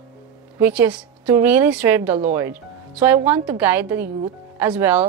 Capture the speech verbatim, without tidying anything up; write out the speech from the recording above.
which is to really serve the Lord. So I want to guide the youth as well.